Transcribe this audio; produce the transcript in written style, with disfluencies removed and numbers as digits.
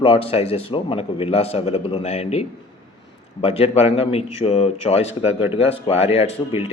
Plot సైజెస్లో మనకు villas available ఉన్నాయండి. Budget పరంగా మీ చాయిస్కి తగ్గట్టుగా square yards, built.